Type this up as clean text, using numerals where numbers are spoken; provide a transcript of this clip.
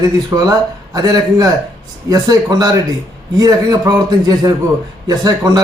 తీసుకోవాలా. అదే రకంగా ఎస్ఐ కొండారెడ్డి ఈ రకంగా ప్రవర్తన చేసేందుకు ఎస్ఐ.